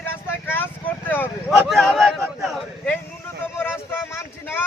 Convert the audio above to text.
রাস্তায় কাজ করতে হবে, করতে হবে, করতে হবে। এই ন্যূনতম রাস্তা মানছি না।